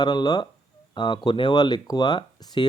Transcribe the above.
వారంలో కొనేవాళ్ళు ఎక్కువ.